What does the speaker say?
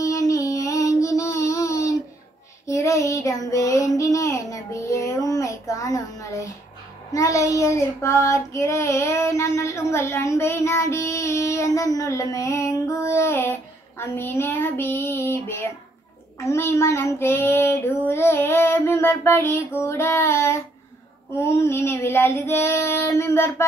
எண்ணி ஏங்கினேன், இறையிடம் வேண்டினேன் நபியே உம்மை காணும் நாளை எதிர்பார்க்கிறேன். அண்ணல் உங்கள் அன்பை நாடி எந்த உள்ளம் ஏங்குதே. அமீனே ஹபீபே உம்மை மனம் தேடுதே. மிம்பர் படி கூட உம் நினைவில் அழுதே. மிம்பர்.